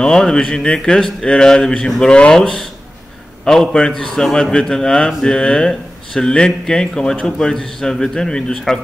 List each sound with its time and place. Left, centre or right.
0.0 s speech: centre
2.3 s speech: centre